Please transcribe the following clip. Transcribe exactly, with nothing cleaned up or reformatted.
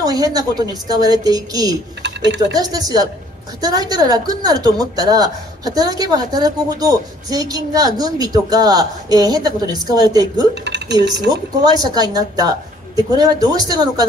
変なことに使われていき、えっと、私たちが働いたら楽になると思ったら、働けば働くほど税金が軍備とか、えー、変なことに使われていくっていうすごく怖い社会になった。で、これはどうしてなのか。